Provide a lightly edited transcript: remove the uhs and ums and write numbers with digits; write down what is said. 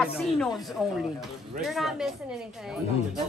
Casinos only. You're not missing anything.